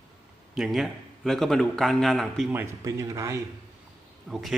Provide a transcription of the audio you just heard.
อย่างเงี้ย แล้วก็มาดูการงานหลังปีใหม่จะเป็นอย่างไร โอเค